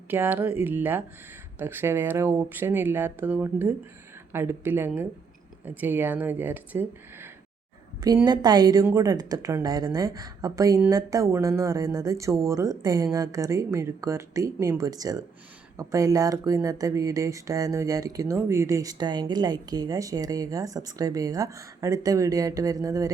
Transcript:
ക്കാറ് ഇല്ല. പക്ഷേ വേറെ ഓപ്ഷൻ ഇല്ലാത്തത് കൊണ്ട് അടുപ്പിലങ്ങ് ചെയ്യാമെന്ന് വിചാരിച്ച്. പിന്നെ തൈരും കൂടെ എടുത്തിട്ടുണ്ടായിരുന്നേ. അപ്പോൾ ഇന്നത്തെ ഊണെന്ന് പറയുന്നത് ചോറ്, തേങ്ങാക്കറി, മെഴുക്കുവരട്ടി, മീൻ പൊരിച്ചത്. അപ്പോൾ എല്ലാവർക്കും ഇന്നത്തെ വീഡിയോ ഇഷ്ടമായെന്ന് വിചാരിക്കുന്നു. വീഡിയോ ഇഷ്ടമായെങ്കിൽ ലൈക്ക് ചെയ്യുക, ഷെയർ ചെയ്യുക, സബ്സ്ക്രൈബ് ചെയ്യുക. അടുത്ത വീഡിയോ ആയിട്ട് വരുന്നത് വരെ.